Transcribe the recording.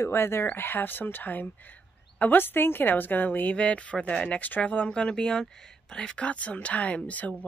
Weather, I have some time. I was thinking I was gonna leave it for the next travel I'm gonna be on, but I've got some time, so.